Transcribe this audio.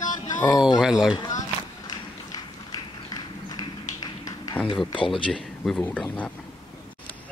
Oh, hello. Hand of apology. We've all done that.